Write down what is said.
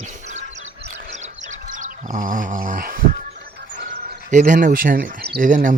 ఏదైనా విషయాన్ని, ఏదైనా.